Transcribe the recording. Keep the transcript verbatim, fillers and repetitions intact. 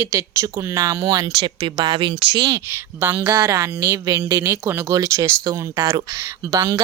తెచ్చుకున్నాము అని చెప్పి భావించి బంగారాన్ని, వెండిని కొనుగోలు చేస్తూ ఉంటారు. బంగారం.